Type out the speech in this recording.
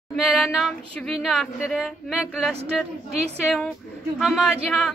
मेरा नाम शबीना अख्तर है, मैं क्लस्टर डी से हूँ। हम आज यहाँ।